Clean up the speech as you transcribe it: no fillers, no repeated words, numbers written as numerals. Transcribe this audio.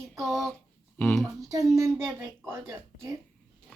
이거 멈췄는데 왜 꺼졌지?